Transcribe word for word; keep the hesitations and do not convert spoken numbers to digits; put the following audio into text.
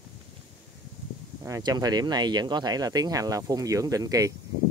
À, trong thời điểm này vẫn có thể là tiến hành là phun dưỡng định kỳ.